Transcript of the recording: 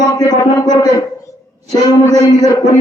গঠন করবে, সেই অনুযায়ী নিজের।